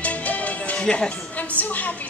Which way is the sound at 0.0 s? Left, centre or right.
Left.